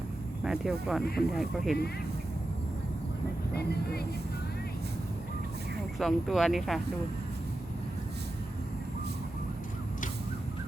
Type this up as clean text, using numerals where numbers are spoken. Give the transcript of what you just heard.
มาเที่ยวก่อนคุณยายก็เห็น นกสองตัว นกสองตัวนี่ค่ะ ดู